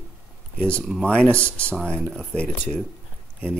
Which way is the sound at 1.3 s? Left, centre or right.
Right.